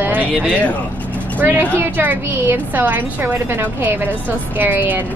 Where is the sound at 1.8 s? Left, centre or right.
Right.